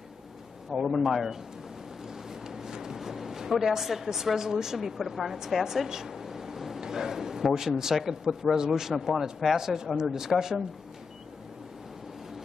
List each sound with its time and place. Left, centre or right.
0.7 s a man's voice: centre
2.4 s speech: centre